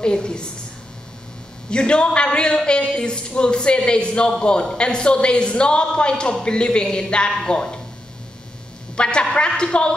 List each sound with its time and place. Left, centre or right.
0.0 s speech: left
1.7 s speech: left
8.9 s speech: left